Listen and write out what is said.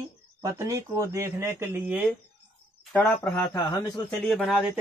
पत्नी को देखने के लिए तड़प रहा था। हम इसको चलिए बना देते।